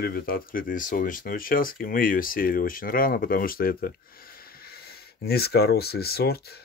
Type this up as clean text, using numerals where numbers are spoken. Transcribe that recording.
Любит открытые солнечные участки. Мы ее сеяли очень рано, потому что это низкорослый сорт.